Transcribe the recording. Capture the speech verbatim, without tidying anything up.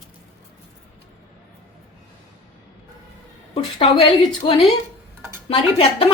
ఇప్పుడు స్టవ్ వెలిగించుకొని మరీ పెద్ద.